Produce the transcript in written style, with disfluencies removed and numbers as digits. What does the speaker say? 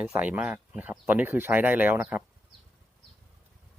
ใสมากนะครับ ตอนนี้คือใช้ได้แล้วนะครับ